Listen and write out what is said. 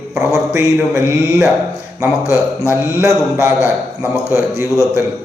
പ്രവൃത്തിയിലുമെല്ലാം നമുക്ക് നല്ലതുണ്ടാകാൻ നമുക്ക് ജീവിതത്തിൽ.